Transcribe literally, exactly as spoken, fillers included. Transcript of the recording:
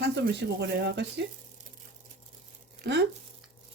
한숨을 쉬고 그래요, 아가씨? 응?